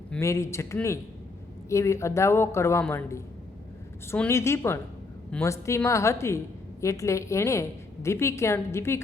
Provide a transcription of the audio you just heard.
મેરી જટની" એવી અદાઓ કરવા માંડી. સુનિધિ પણ મસ્તીમાં હતી એટલે એણે દીપિકાને.